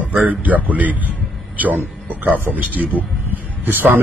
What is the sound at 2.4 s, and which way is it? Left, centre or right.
Speech, right.